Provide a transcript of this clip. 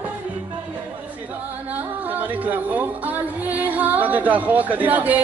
ימנית לאחור, נדנדה אחורה קדימה.